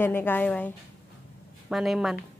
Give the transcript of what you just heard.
Kene kae wae. Maneman.